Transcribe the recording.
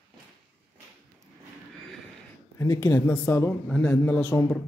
هنا كاين عندنا الصالون، هنا عندنا la chambre.